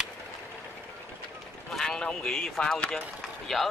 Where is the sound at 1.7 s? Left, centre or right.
Centre.